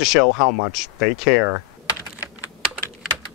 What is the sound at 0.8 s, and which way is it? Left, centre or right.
Speech, centre.